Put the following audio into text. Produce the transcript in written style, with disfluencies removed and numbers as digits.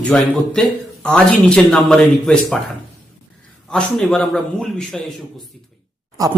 Join করতে আজই নিচের নাম্বারে রিকোয়েস্ট পাঠান। আসুন, এবার আমরা মূল বিষয়ে এসে উপস্থিত হই।